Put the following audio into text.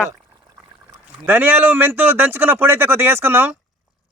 ధనియాలు మెంతులు దంచుకున్న పొడి అయితే కొద్దిగా వేసుకుందాం.